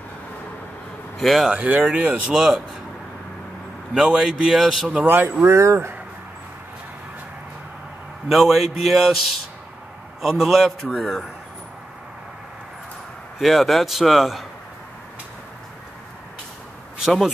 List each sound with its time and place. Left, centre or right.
1.1 s a man's voice: centre
1.5 s speech: right
2.3 s speech: centre
3.9 s speech: centre
5.0 s speech: right
5.4 s speech: right
8.3 s speech: centre
10.2 s speech: centre
13.4 s speech: centre